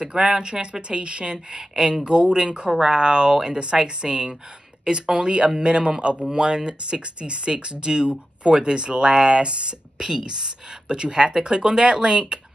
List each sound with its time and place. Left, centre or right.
0.0 s speech: right
9.9 s speech: right